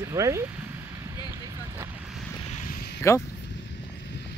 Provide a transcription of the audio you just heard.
Ready? Yeah, these ones are okay. Go.